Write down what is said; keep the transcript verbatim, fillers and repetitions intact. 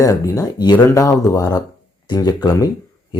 அப்படின்னா இரண்டாவது வார திங்கட்கிழமை.